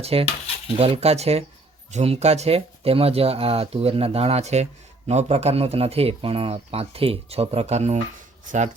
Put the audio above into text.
છે, ગલકા છે, ઝુમકા છે, તેમજ આ તુવેરના દાણા છે. 9 પ્રકારનું તો નથી, પણ 5થી 6 પ્રકારનું શાક.